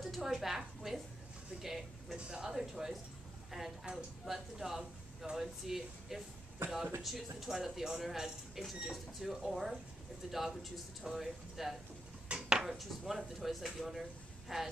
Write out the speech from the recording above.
The toy back with the game, with the other toys, and I let the dog go and see if the dog would choose the toy that the owner had introduced it to, or if the dog would choose the toy that, or choose one of the toys that the owner had.